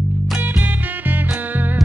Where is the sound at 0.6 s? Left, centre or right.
Right.